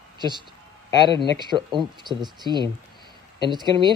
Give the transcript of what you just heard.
Just added an extra oomph to this team. And it's going to be